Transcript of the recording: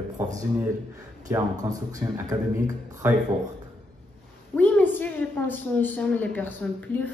Professionnel qui a une construction académique très forte. Oui, monsieur, je pense que nous sommes les personnes plus